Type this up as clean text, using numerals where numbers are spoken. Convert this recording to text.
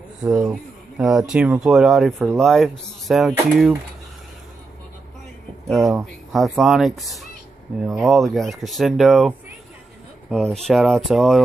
So, Team Employed Audio for Life, Sound Cube, Hifonics, you know, all the guys, Crescendo. Shout out to all